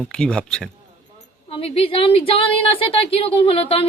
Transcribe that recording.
কি ভাবছেন? আমি জানি না সেটা কিরকম হলো, তো আমি।